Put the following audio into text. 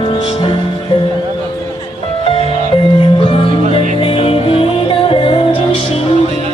让眼眶的泪滴都流进心底。